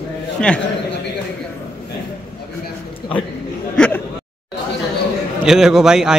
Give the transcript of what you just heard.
ये देखो भाई।